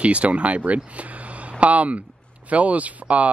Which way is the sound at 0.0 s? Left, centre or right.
Right.